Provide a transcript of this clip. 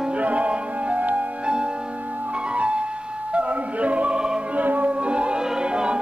Andiamo.